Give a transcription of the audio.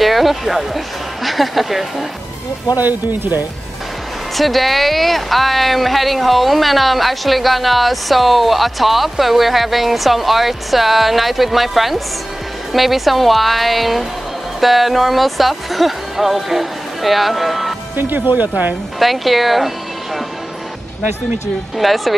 You. Yeah. Okay. What are you doing today? Today I'm heading home and I'm actually gonna sew a top. We're having some art night with my friends. Maybe some wine, the normal stuff. Oh, okay. Yeah. Thank you for your time. Thank you. Nice to meet you. Nice to meet